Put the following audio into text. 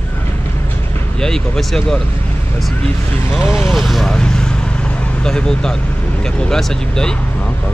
E aí, qual vai ser agora? Vai seguir firmão ou tá revoltado? Quer cobrar essa dívida aí? Não, tá.